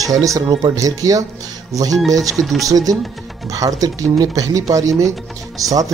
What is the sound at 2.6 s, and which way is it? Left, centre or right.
Speech, right.